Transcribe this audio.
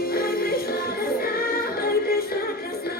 Ой, прийшла весна, ой, прийшла красна.